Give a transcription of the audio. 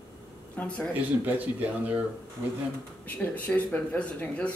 I'm sorry? Isn't Betsy down there with him? She's been visiting his